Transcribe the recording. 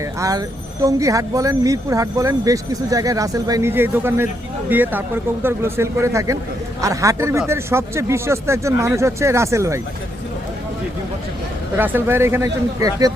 আর টঙ্গী হাট বলেন, মিরপুর হাট বলেন, বেশ কিছু জায়গায় রাসেল ভাই নিজে এই দোকানে দিয়ে তারপরে কবুতরগুলো সেল করে থাকেন। আর হাটের ভিতরে সবচেয়ে বিশ্বস্ত একজন মানুষ হচ্ছে রাসেল ভাই। তো রাসেল ভাইয়ের এখানে একজন ক্রেতা।